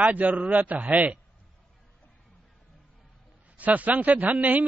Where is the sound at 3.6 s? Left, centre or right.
Right.